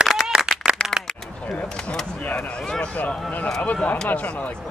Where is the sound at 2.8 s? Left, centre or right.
Left.